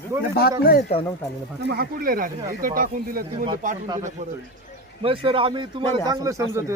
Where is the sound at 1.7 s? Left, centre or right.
Right.